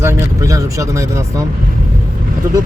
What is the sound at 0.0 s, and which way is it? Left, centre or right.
Speech, centre.